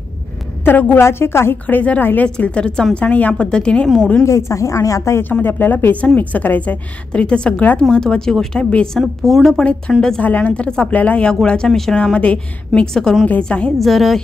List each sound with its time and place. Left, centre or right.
0.7 s speech: left
1.0 s a woman's voice: left
1.7 s a woman's voice: left
2.2 s a woman's voice: centre
3.4 s a woman's voice: centre
4.2 s speech: left
5.4 s a woman's voice: left; by 8.5 s centre
8.5 s a woman's voice: centre
9.2 s a woman's voice: centre
9.6 s a woman's voice: centre
10.2 s a woman's voice: left
12.9 s a woman's voice: centre
13.7 s a woman's voice: centre